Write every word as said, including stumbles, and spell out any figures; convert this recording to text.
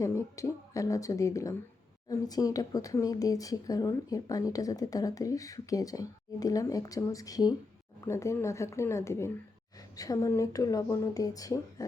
আমি একটি এলাচও দিয়ে দিলাম। আমি চিনিটা প্রথমেই দিয়েছি কারণ এর পানিটা যাতে তাড়াতাড়ি শুকিয়ে যায়। দিয়ে দিলাম এক চামচ ঘি, আপনাদের না থাকলে না দেবেন। সামান্য একটু লবণও দিয়েছি। আর